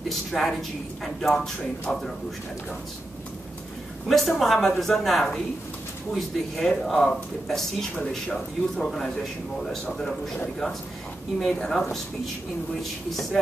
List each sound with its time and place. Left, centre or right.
0.1 s a woman's voice: centre
4.1 s a woman's voice: centre